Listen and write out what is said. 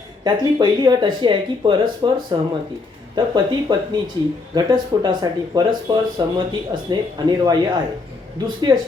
त्यातली पहिली अट अशी आहे की परस्पर सहमती. तर पती पत्नीची घटस्फोटासाठी परस्पर संमती असणे अनिवार्य आहे. दुसरी अशी